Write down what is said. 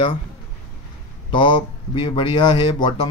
Top भी बढ़िया है, बॉटम।